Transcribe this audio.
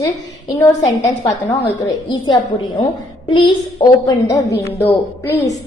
இன்னொரு சென்டென்ஸ் பார்த்தோன்னா உங்களுக்கு ஈஸியாக புரியும். Please open the window. Please.